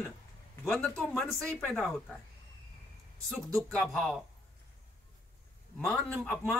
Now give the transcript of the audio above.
द्वंद्व तो मन से ही पैदा होता है। सुख दुख का भाव, मान अपमान।